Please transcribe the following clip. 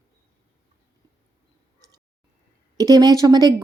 इथे मी याच्यामध्ये.